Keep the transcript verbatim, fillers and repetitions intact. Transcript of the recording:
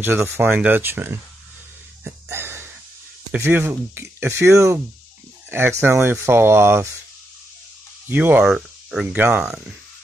To the Flying Dutchman. If you if you accidentally fall off, you are, are gone.